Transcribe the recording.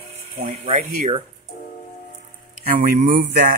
Point right here, and we move that.